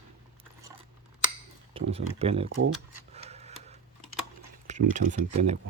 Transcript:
전선 빼내고, 필름 전선 빼내고.